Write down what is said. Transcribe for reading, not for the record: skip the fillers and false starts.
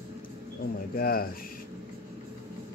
Oh my gosh.